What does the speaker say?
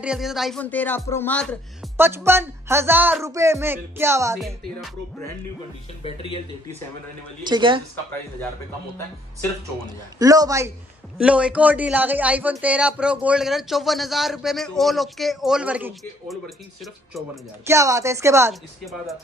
के साथ iPhone 13 pro मात्र 55,000 रुपए में। क्या बात है। 13 pro brand new condition, battery health 87 रहने वाली है। ठीक है। इसका प्राइस 1000 रुपए कम होता है, सिर्फ 54,000। लो भाई लो, एक और डील आ गई, iPhone 13 pro gold colour 54,000 रुपए में, all okay all working, all working सिर्फ 54,000। क्या बात है। इसके बाद आते